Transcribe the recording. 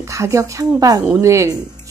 가격 향방 오늘.